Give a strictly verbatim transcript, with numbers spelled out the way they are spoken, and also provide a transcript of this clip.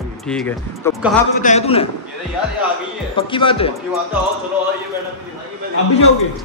ठीक है, तो कहाँ पे बताया तूने? ये यार ये आ गई है। पक्की बात है? पक्की बात है, आओ चलो आओ, ये मैडम दिखाएंगे। आप भी जाओगे?